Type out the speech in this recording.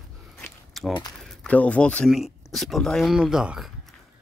O, te owoce mi spadają na dach.